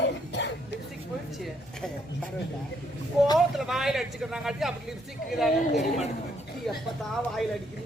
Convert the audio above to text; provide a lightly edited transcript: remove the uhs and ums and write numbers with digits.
Lipstick போயிடுச்சு. கோவத்துல வாயில அடிச்சுக்கிறாங்க, அப்படி லிப்ஸ்டிக் தெரிய மாட்டேங்குது. எப்பதான் வாயில அடிக்கிறீங்க?